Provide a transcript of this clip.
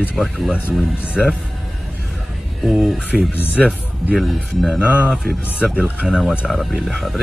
تبارك الله زوين بزاف، وفيه بزاف ديال الفنانة، فيه بزاف ديال القنوات العربية اللي حاضرين.